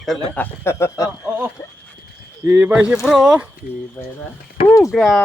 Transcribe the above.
Oo. Ibay si Pro, oh. Ibay na. Grabe.